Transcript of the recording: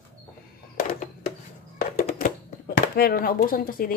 Pero naubusan kasi.